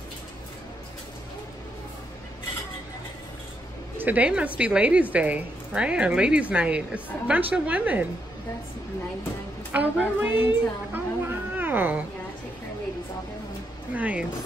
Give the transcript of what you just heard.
Today must be Ladies' Day, right? Or Ladies' Night. It's a bunch of women. That's 99% Oh, really? Oh, wow. Yeah, I take care of ladies all day long. Nice.